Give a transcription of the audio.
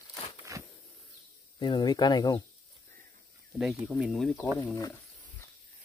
Đây mọi người biết cá này không? Ở đây chỉ có miền núi mới có thôi mọi người ạ.